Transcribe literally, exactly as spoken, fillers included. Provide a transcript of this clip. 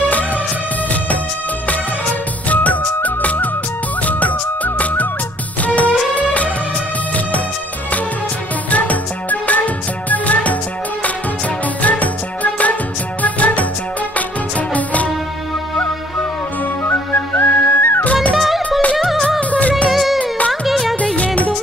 வந்தால் புல்லாங்குழல் வாங்கி அதை ஏந்தும்.